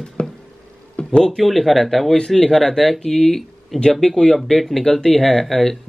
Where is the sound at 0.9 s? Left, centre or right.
Left.